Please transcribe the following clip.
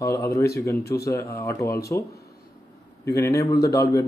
Or otherwise you can choose auto also. You can enable the Dolby.